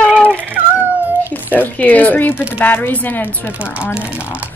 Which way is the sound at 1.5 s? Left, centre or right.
Left.